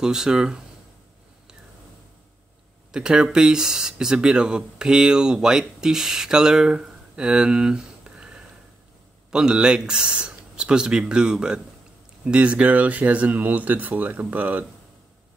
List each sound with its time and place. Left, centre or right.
0.0 s speech: centre
2.9 s speech: centre